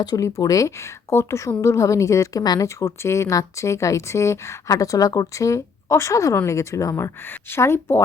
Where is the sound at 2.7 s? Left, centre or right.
Left.